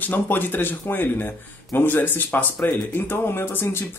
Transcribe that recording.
Não pode interagir com ele, né? Vamos dar esse espaço para ele. Então é um momento assim de